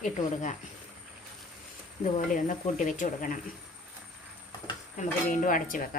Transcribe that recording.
ഇട്ട് കൊടുക്കാം. ഇതുപോലെ ഒന്ന് കൂട്ടി വെച്ച് കൊടുക്കണം. നമുക്ക് വീണ്ടും അടച്ച് വെക്കാം.